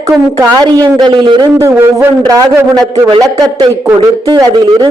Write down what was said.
காரியங்களிலிருந்து ஒவ்வொன்றாக உனக்கு விளக்கத்தை கொடுத்து அதிலிருந்து.